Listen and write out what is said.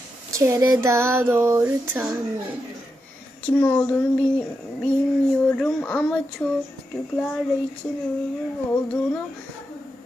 Kere daha doğru tahmin. Kim olduğunu bilmiyorum ama çocuklar için uygun olduğunu.